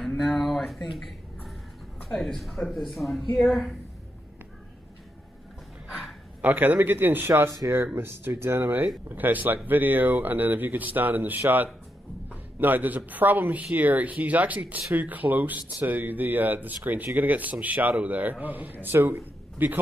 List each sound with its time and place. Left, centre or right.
0.2 s speech: centre
0.9 s a sound: centre
2.0 s speech: centre
6.4 s speech: right